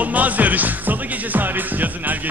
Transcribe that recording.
Olmaz yarış. Salı gecesi hariç yazın her gece.